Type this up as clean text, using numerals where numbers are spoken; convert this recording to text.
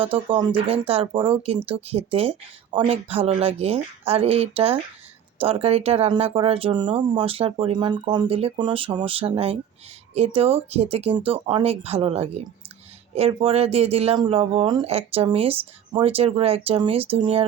যত কম দিবেন তারপরেও কিন্তু খেতে অনেক ভালো লাগে। আর এইটা তরকারিটা রান্না করার জন্য মশলার পরিমাণ কম দিলে কোনো সমস্যা নাই, এতেও খেতে কিন্তু অনেক ভালো লাগে। এরপরে দিয়ে দিলাম লবণ 1 চামচ, মরিচের গুঁড়া 1 চামচ, ধনিয়ার।